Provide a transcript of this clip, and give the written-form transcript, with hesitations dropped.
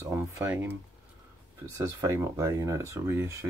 On Fame. If it says Fame up there, you know it's a reissue.